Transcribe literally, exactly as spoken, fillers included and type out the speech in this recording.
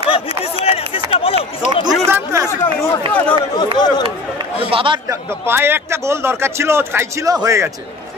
বাবার পায়ে একটা গোল দরকার ছিল, চাইছিল, হয়ে গেছে।